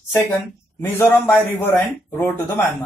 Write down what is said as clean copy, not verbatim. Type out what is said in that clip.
Second, Mizoram by river and road to the Myanmar.